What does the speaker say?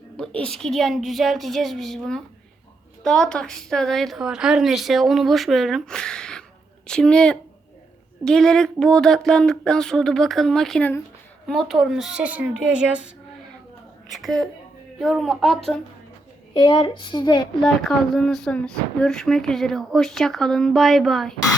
Bu eski yani, düzelteceğiz biz bunu. Daha taksit adayı da var. Her neyse, onu boş veririm. Şimdi gelerek bu odaklandıktan sonra da bakalım makinenin motorunun sesini duyacağız. Çünkü yorumu atın. Eğer siz de like aldınızsanız görüşmek üzere. Hoşça kalın. Bay bay.